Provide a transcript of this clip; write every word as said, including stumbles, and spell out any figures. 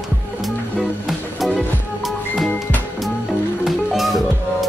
Cool.